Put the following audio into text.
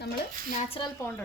നമ്മൾ natural pond.